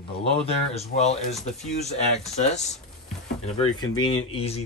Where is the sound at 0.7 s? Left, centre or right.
Centre.